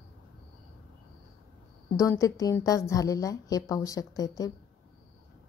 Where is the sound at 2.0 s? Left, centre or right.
Centre.